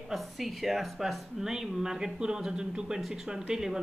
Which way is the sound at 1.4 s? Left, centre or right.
Centre.